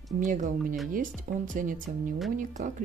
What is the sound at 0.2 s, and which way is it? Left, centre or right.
Speech, right.